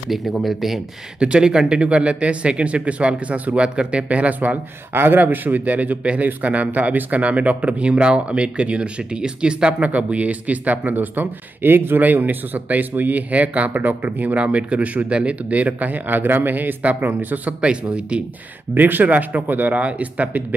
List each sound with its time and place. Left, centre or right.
0.1 s speech: centre
1.2 s a man's voice: centre
4.9 s a man's voice: right
17.6 s speech: centre
18.8 s a man's voice: right